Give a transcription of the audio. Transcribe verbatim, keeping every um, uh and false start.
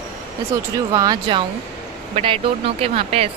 मैं सोच रही हूँ वहाँ जाऊँ, but I don't know कि वहाँ पे।